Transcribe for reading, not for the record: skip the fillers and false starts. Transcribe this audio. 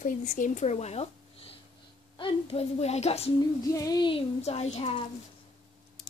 Played this game for a while. And by the way, I got some new games. I have.